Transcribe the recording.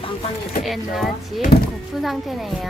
빵빵해졌죠. 얘는 아직 고프 상태네요.